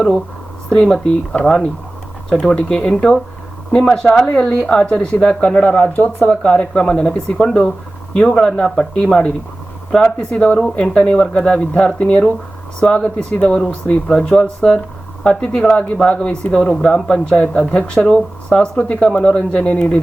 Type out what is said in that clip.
ಶ್ರೀಮತಿ ರಾಣಿ. ಚಟುವಟಿಕೆ 8. ನಿಮ್ಮ ಶಾಲೆಯಲ್ಲಿ ಆಚರಿಸಿದ ಕನ್ನಡ ರಾಜ್ಯೋತ್ಸವ ಕಾರ್ಯಕ್ರಮ ನೆನಪಿಸಿಕೊಂಡು ಇವುಗಳನ್ನು ಪಟ್ಟಿ ಮಾಡಿರಿ. ಪ್ರಾರ್ಥಿಸಿದವರು ಎಂಟನೇ ವರ್ಗದ ವಿದ್ಯಾರ್ಥಿನಿಯರು, ಸ್ವಾಗತಿಸಿದವರು ಶ್ರೀ ಪ್ರಜ್ವಲ್ ಸರ್, ಅತಿಥಿಗಳಾಗಿ ಭಾಗವಹಿಸಿದವರು ಗ್ರಾಮ ಪಂಚಾಯತ್ ಅಧ್ಯಕ್ಷರು, ಸಾಂಸ್ಕೃತಿಕ ಮನೋರಂಜನೆ ನೀಡಿದ.